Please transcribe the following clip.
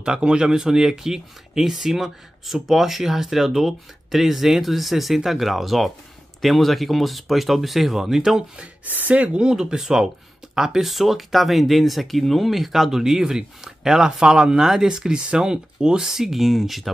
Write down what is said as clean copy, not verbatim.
Tá? Como eu já mencionei aqui em cima, suporte rastreador 360 graus, ó. Temos aqui, como vocês podem estar observando. Então, segundo, pessoal, a pessoa que está vendendo isso aqui no Mercado Livre, ela fala na descrição o seguinte, tá?